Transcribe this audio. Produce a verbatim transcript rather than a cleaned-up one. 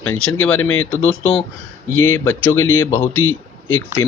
Suspension के बारे में। तो दोस्तों ये बच्चों के लिए बहुत ही एक फेमस।